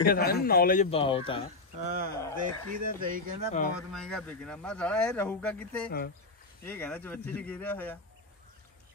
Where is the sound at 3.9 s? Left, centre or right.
Centre.